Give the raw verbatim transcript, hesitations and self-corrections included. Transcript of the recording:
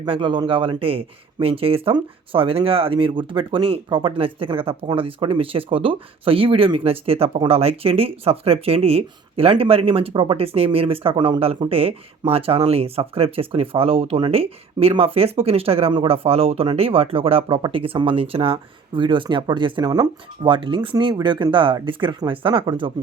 బ్యాంక్లో లోన్ కావాలంటే మేము చేయిస్తాం. సో ఆ విధంగా అది మీరు గుర్తుపెట్టుకొని ప్రాపర్టీ నచ్చితే కనుక తప్పకుండా తీసుకోండి, మిస్ చేసుకోవద్దు. సో ఈ వీడియో మీకు నచ్చితే తప్పకుండా లైక్ చేయండి, సబ్స్క్రైబ్ చేయండి. ఇలాంటి మరిన్ని మంచి ప్రాపర్టీస్ని మీరు మిస్ కాకుండా ఉండాలనుకుంటే మా ఛానల్ని సబ్స్క్రైబ్ చేసుకుని ఫాలో అవుతుండండి. మీరు మా ఫేస్బుక్, ఇన్స్టాగ్రామ్ను కూడా ఫాలో అవుతుండండి. వాటిలో కూడా ప్రాపర్టీకి సంబంధించిన వీడియోస్ని అప్లోడ్ చేస్తూనే ఉన్నాం. వాటి లింక్స్ని వీడియో కింద డిస్క్రిప్షన్లో ఇస్తాను, అక్కడ నుంచి ఓపెన్.